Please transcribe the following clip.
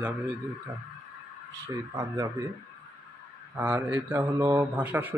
পাঞ্জাবি, যেটা সেই পাঞ্জাবি। আর এটা হলো ভাষা।